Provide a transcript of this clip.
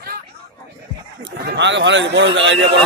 ভালো বড় জায়গায়।